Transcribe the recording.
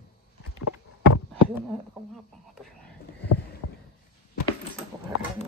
Yo no sé cómo la pongo, pero no. Cogerlo.